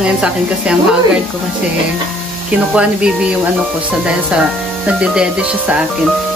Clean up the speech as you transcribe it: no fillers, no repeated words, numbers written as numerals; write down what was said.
Ngayon sa akin kasi ang haggard ko kasi kinukuha ni Bibi yung ano ko dahil sa nagdedede siya sa akin.